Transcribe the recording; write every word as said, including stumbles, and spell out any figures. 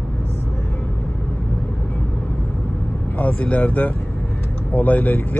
Az ileride olayla ilgili.